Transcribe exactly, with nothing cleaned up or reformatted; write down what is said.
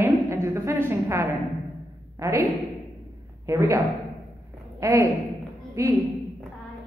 And do the finishing pattern. Ready? Here we go. A, B,